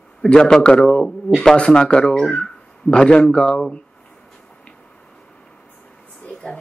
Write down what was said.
जप करो, उपासना करो, भजन गाओ।